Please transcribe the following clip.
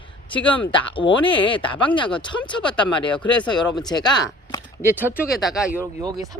지금 원에 나방약은 처음 쳐봤단 말이에요. 그래서 여러분 제가 이제 저쪽에다가 여기.